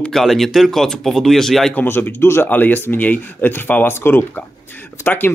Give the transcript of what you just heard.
Ale nie tylko, co powoduje, że jajko może być duże, ale jest mniej trwała skorupka. W takim